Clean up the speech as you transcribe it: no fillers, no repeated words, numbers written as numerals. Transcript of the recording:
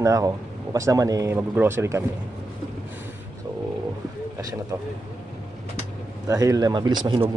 Na ako. Bukas naman eh, mag-grocery kami. So, kasya na to. Dahil mabilis mahinog.